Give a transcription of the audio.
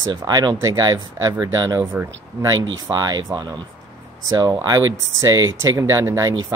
I don't think I've ever done over 95 on them. So I would say take them down to 95.